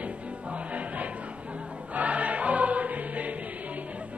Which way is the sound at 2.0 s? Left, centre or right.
Right.